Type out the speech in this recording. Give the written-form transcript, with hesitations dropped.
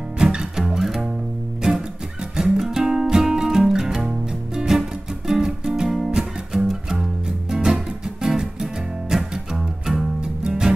(no speech)